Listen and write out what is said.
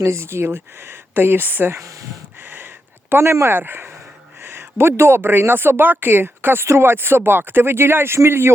Не з'їли. Та і все. Пане мер, будь добрий, на собаки каструвати собак. Ти виділяєш мільйон.